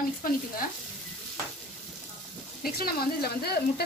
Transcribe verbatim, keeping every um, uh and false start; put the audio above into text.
Mix பண்ணிக்கோங்க. Next நம்ம வந்து இதில் வந்து முட்டை.